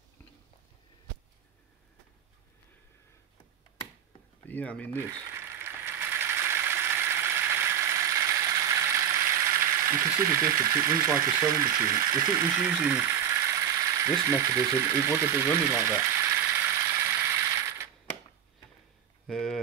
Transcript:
But yeah, I mean this. You can see the difference. It runs like a sewing machine. If it was using this mechanism, it would have been running like that.